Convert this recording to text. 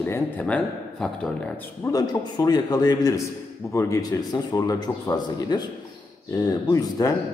Temel faktörlerdir. Buradan çok soru yakalayabiliriz. Bu bölge içerisinde sorular çok fazla gelir. Bu yüzden.